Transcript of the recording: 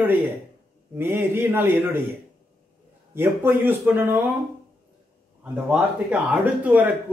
என்னுடைய, மேரினால் என்னுடைய. எப்போ யூஸ் பண்ணணும்? அந்த வார்த்தைக்கு அடுத்து.